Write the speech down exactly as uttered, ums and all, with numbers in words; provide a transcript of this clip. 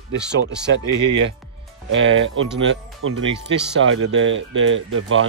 This sort of settee here, uh, underneath, underneath this side of the, the, the van.